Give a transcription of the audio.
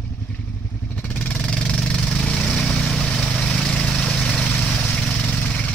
(no speech)